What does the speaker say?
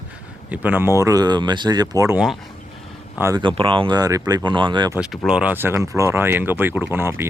இப்போ நம்ம ஒரு மெசேஜை போடுவோம், அதுக்கப்புறம் அவங்க ரிப்ளை பண்ணுவாங்க. First Flora second Flora எங்கே போய் கொடுக்கணும் அப்படின்னு.